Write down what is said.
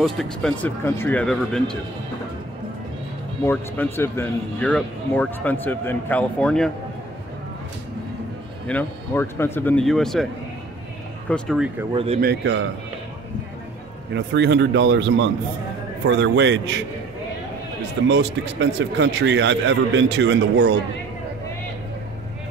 Most expensive country I've ever been to. More expensive than Europe, more expensive than California, you know, more expensive than the USA. Costa Rica, where they make $300 a month for their wage, is the most expensive country I've ever been to in the world.